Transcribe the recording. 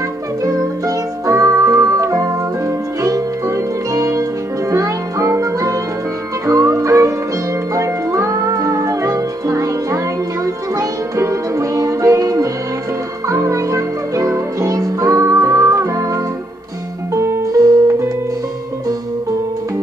Have to do is follow. Strength for today is mine all the way, and all I need for tomorrow. My Lord knows the way through the wilderness. All I have to do is follow.